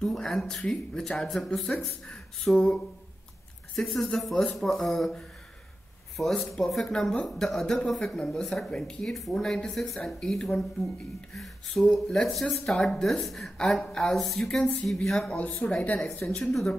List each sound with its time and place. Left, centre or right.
0.0 s speech: centre
6.1 s speech: centre
11.9 s speech: centre
14.6 s speech: left
14.9 s speech: centre
15.3 s speech: left